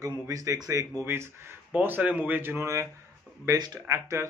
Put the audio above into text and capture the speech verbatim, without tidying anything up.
Movies एक से एक मूवीज, बहुत सारे मूवीज जिन्होंने बेस्ट एक्टर।